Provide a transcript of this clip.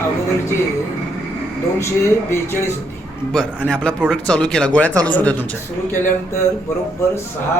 अगोदरचे 242 होते. बरं, आणि आपला प्रोडक्ट चालू केला, गोळ्या चालूच होत्या तुमच्या? सुरू केल्यानंतर बरोबर 6.